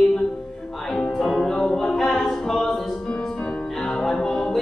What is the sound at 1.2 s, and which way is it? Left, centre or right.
Music, centre.